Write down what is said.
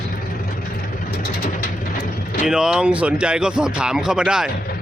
พี่น้องสนใจก็สอบถามเข้ามาได้